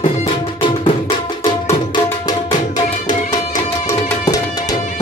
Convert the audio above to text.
(no speech)